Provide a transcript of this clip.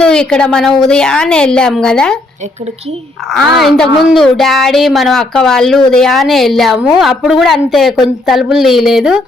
ఇక్కడ మనం ఉదయాన్నే వెళ్ళాము కదా. ఎక్కడికి? ఇంతకుముందు డాడీ మనం అక్క వాళ్ళు ఉదయాన్నే వెళ్ళాము. అప్పుడు కూడా అంతే, కొంచెం తలుపులు తీయలేదు.